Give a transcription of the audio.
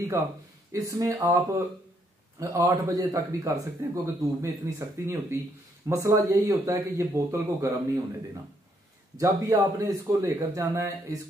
का। इसमें आप 8 बजे तक भी कर सकते हैं, क्योंकि धूप में इतनी सख्ती नहीं होती। मसला यही होता है कि ये बोतल को गर्म नहीं होने देना। जब भी आपने इसको लेकर जाना है, इस।